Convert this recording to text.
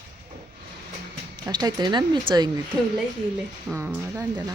ಅಷ್ಟಾಯ್ತು ಇನ್ನೊಂದು ಮಿಚ್ಚ ಹಿಂಗಿತ್ತು. ಇಲ್ಲ, ಐತಿ ಇಲ್ಲಿ. ಹಾಂ, ಅದಂದೆ.